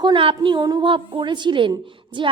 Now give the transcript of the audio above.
আপনি অনুভব করেছিলেন যে।